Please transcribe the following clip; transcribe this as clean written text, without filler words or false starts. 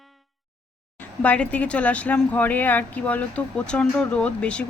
বাইরের থেকে চলে আসলাম ঘরে। আর কি বলতো, প্রচণ্ড রোদ, বেশি।